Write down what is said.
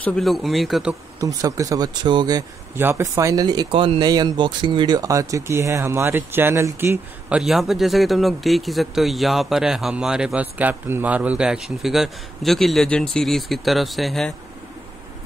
सभी लोग, उम्मीद करता हूँ तुम सबके सब अच्छे हो गए। यहाँ पे फाइनली एक और नई अनबॉक्सिंग वीडियो आ चुकी है हमारे चैनल की। और यहाँ पर जैसा कि तुम लोग देख ही सकते हो, यहाँ पर है हमारे पास कैप्टन मार्वल का एक्शन फिगर जो कि लेजेंड सीरीज़ की तरफ से है।